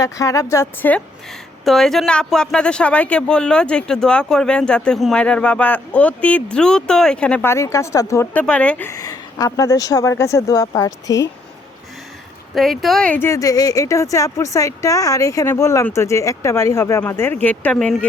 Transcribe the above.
খারাপ যাচ্ছে। তো এই জন্য আপু আপনাদের সবাইকে বললো যে একটু দোয়া করবেন যাতে হুমায়রার বাবা অতি দ্রুত এখানে বাড়ির কাজটা ধরতে পারে। আপনাদের সবার কাছে দোয়া প্রার্থী। তো এই তো এই যে এটা হচ্ছে আপুর সাইডটা। আর এখানে বললাম তো যে একটা বাড়ি হবে আমাদের, গেটটা মেন গেট।